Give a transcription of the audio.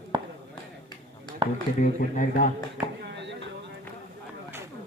दोन चेंडूवर पुन्हा एकदा.